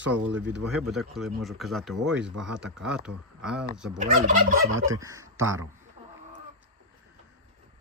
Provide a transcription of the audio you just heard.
Від ваги, бо деколи можу казати, ой, вага така, то, а забуваю відмінусувати тару.